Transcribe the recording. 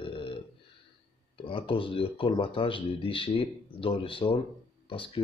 à cause du colmatage de déchets dans le sol, parce que